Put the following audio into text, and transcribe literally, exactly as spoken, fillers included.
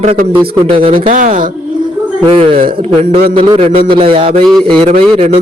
రకం తీసుకుంటే కనుక రెండు వందలు, రెండు వందల యాభై, ఇరవై, రెండు.